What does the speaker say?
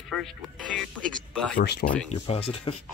First one, you're positive?